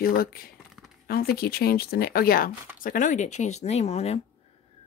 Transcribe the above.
You look, I don't think he changed the name. Oh, yeah. It's like, I know he didn't change the name on him.